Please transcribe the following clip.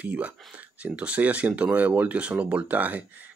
106 a 109 voltios son los voltajes.